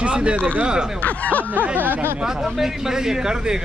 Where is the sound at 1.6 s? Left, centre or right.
Right.